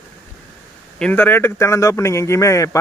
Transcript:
இந்த ரேட்டுக்கு தென்னந்தோப்பு நீங்கள் எங்கேயுமே.